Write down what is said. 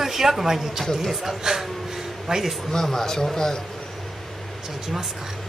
開く前に言っちゃっていいですか？まあいいです。まあまあ紹介。じゃあ行きますか。